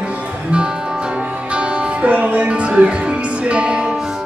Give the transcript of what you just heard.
Fell into pieces.